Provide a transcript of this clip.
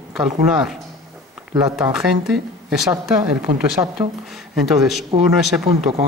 Calcular la tangente exacta, el punto exacto. Entonces uno ese punto con